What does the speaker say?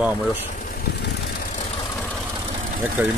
Vamo još. Neka ima.